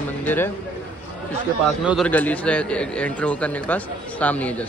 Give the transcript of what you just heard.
मंदिर है, इसके पास में उधर गली से एंटर करने के पास सामने है जस्ट।